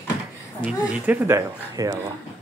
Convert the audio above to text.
似てるだよ、部屋は。